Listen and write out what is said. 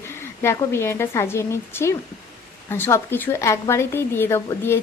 দেখো বিরিয়ানিটা সাজিয়ে নিচ্ছি, সব কিছু একবারেতেই দিয়ে দেবো।